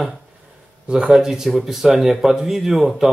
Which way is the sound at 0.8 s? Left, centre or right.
Centre.